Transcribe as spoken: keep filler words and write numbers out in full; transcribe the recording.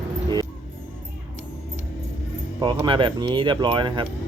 พอเข้ามาแบบนี้เรียบร้อยนะครับ